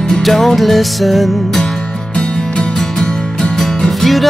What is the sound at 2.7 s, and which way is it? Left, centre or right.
Music, centre.